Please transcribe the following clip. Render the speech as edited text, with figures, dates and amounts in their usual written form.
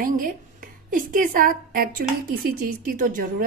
इसके साथ एक्चुअली किसी चीज़ की तो ज़रूरत।